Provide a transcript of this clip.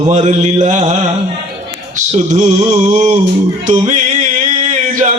তোমার লীলা শুধু তুমি জানো।